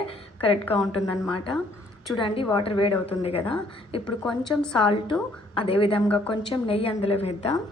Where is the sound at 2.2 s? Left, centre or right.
Centre.